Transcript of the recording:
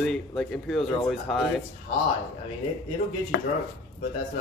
Like Imperials are always high. It's high. I mean, it'll get you drunk, but that's not.